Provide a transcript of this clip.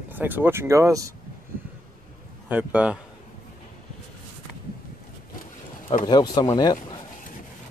Thanks for watching, guys. Hope it helps someone out.